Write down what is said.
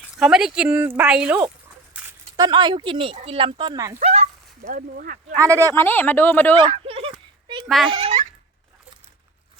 เขาไม่ได้กินใบลูก ต้นอ้อยเขากินนี่ กินลำต้นมัน เดี๋ยวหนูหัก อ่ะเด็กๆมานี่ มาดูมาดู มา